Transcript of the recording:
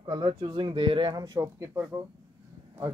Colour choosing दे रहे हैं हम शॉपकीपर को।